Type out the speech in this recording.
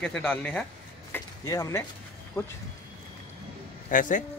कैसे डालने हैं, ये हमने कुछ ऐसे।